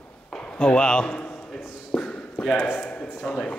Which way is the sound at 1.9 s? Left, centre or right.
Centre.